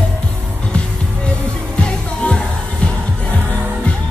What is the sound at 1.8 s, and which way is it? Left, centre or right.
Music, centre.